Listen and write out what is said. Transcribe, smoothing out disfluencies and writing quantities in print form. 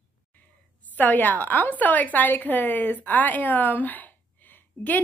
So y'all, I'm so excited because I am getting